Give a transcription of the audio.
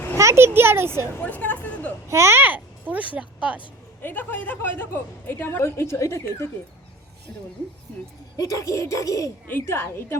হ্যাঁ, টিপ দেওয়া রয়েছে। পরিষ্কার আসছে তো? হ্যাঁ, পুরো আকাশ। এই দেখো, এই দেখো, এই দেখো, এইটা আমার, এইটা কে, এইটা কে, এটা বলবি? এটা কি, এটা কি? এইটা।